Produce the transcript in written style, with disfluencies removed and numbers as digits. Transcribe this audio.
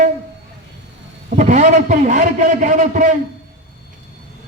அப்ப காவல்துறை யாருக்கான காவல்துறை?